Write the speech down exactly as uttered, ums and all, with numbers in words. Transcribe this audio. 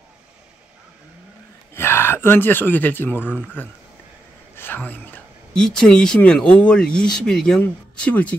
야, 언제 쏘게 될지 모르는 그런 상황입니다. 이천이십 년 오월 이십일경 집을 짓.